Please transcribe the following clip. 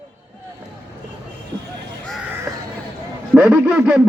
Medical camp.